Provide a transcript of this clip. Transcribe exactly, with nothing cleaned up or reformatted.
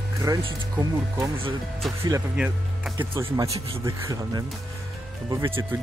Kręcić komórką, że co chwilę pewnie takie coś macie przed ekranem. No bo wiecie, tu.